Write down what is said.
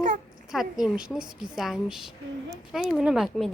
Tatlıymış, nesi güzelmiş. Ay buna bak.